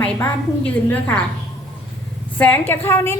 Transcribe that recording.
ม่บ้านทุ่งยืนด้วยค่ะ แสงจะเข้านิด